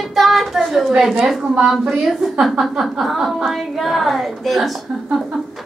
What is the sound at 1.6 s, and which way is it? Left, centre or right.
A woman's voice, centre.